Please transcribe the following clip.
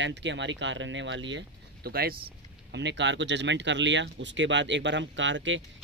Length की हमारी car रहने वाली है। तो गाइस हमने कार को जजमेंट कर लिया। उसके बाद एक बार हम कार के